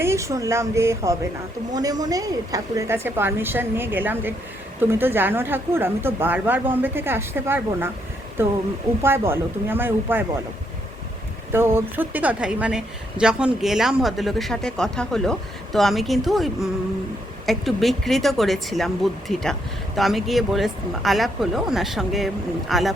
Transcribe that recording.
শুনলাম যে হবে না। তো মনে মনে ঠাকুরের কাছে পারমিশন নিয়ে গেলাম যে তুমি তো জানো ঠাকুর, আমি তো বারবার বম্বে থেকে আসতে পারবো না, তো উপায় বলো, তুমি আমায় উপায় বলো। তো সত্যি কথাই মানে যখন গেলাম ভদ্রলোকের সাথে কথা হলো, তো আমি কিন্তু ওই একটু বিকৃত করেছিলাম বুদ্ধিটা। তো আমি গিয়ে বলে আলাপ হলো ওনার সঙ্গে, আলাপ।